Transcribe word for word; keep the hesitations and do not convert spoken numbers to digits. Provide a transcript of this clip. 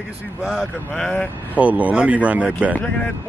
Legacy vodka, man. Hold on, let me run that back.